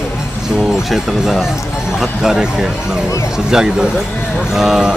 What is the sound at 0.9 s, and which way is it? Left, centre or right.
Speech, centre.